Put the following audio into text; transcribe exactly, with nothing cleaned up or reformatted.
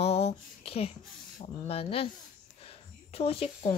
이렇게 엄마는 초식.